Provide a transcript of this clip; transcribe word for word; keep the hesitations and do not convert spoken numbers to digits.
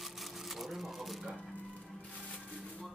뭐를 먹어볼까?